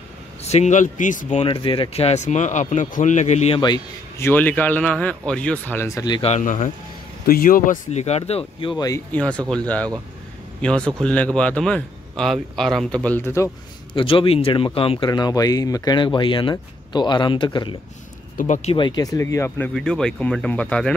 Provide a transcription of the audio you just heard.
Single piece bonnet दे रखा है इसमें, आपने खोलने के लिए भाई यो निकालना है और यो साइलेंसर निकालना है। तो यो बस निकाल दो, यो भाई यहाँ से खुल जाएगा। यहाँ से खुलने के बाद में आप आराम तै बल दे दो। जो भी इंजन में काम करना हो भाई, मैकेनिक भाई है ना, तो आराम तै कर लो। तो बाकी भाई कैसी लगी आपने वीडियो भाई, कमेंट में बता देना।